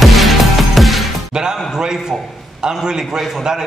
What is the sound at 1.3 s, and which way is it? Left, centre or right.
Music, centre.